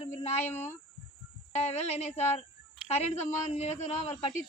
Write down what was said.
మీరు న్యాయము 50,000 అయినాయి సార్. కరెంట్ సంబంధం నిరసన వాళ్ళు పట్టించు.